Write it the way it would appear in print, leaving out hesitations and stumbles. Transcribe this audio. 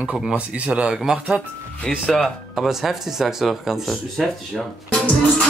Gucken, was Isa da gemacht hat. Isa, aber es ist heftig, sagst du doch ganz Ist heftig, ja.